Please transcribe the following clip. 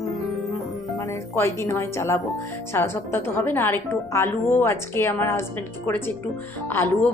মানে কয়দিন হয় চালাবো, সারা সপ্তাহ তো হবে না। আর একটু আলুও আজকে আমার হাজব্যান্ড কী করেছে, একটু আলুও।